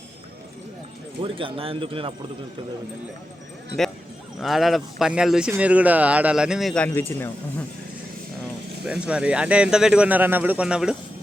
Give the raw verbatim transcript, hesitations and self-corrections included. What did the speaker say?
కోరిక నా ఎందుకు నేను అప్పుడు నేను పెద్ద అంటే ఆడాడ పందాలు చూసి మీరు కూడా ఆడాలని మీకు అనిపించింది ఫ్రెండ్స్. మరి అంటే ఎంత పెట్టుకున్నారు అన్నప్పుడు కొన్నప్పుడు?